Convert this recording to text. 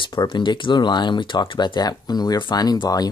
Perpendicular line, and we talked about that when we were finding volume.